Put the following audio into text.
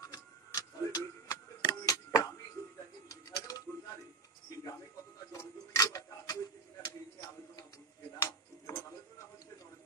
ফলে মেদিনীপুরে কোনো একটি গ্রামে যদি দেখেন, সেখানেও প্রচারে যে গ্রামে কতটা জল জমেছে বা চাষ হয়েছে কিনা সেই নিয়ে আলোচনা হচ্ছে না, এবং আলোচনা হচ্ছে।